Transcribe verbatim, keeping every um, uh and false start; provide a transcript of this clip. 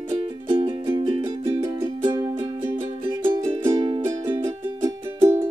(no speech)